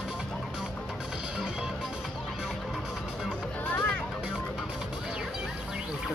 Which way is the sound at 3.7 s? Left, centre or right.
Centre.